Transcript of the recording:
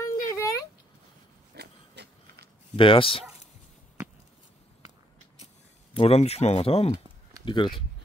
Hangi renk? Beyaz. Oradan düşme ama, tamam mı? Dikkat et.